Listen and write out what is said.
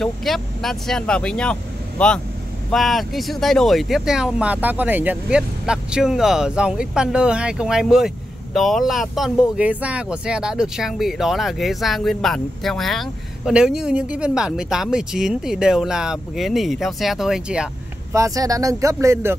Chấu kép đan xen vào với nhau. Vâng. Và cái sự thay đổi tiếp theo mà ta có thể nhận biết đặc trưng ở dòng Xpander 2020 đó là toàn bộ ghế da của xe đã được trang bị, đó là ghế da nguyên bản theo hãng. Còn nếu như những cái phiên bản 18, 19 thì đều là ghế nỉ theo xe thôi anh chị ạ. Và xe đã nâng cấp lên được.